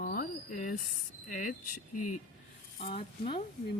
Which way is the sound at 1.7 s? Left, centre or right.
Left.